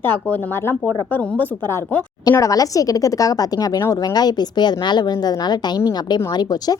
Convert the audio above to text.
ரைத்தாக்கோ இந்த மாதிரிலாம் போடுறப்ப ரொம்ப சூப்பராக இருக்கும். என்னோட வளர்ச்சியை கெடுக்கிறதுக்காக பார்த்தீங்க அப்படின்னா ஒரு வெங்காய பீஸ் போய் அது மேலே விழுந்ததுனால டைமிங் அப்படியே மாறி போச்சு.